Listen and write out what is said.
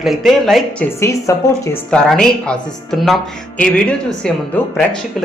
అయితే లైక్ చేసి సపోర్ట్ చేస్తారని ఆశిస్తున్నాం. ఈ వీడియో చూసే ముందు ప్రేక్షకులు.